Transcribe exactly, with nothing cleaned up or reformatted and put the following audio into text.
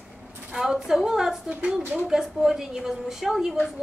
А от Саула отступил Дух Господень и возмущал его зло.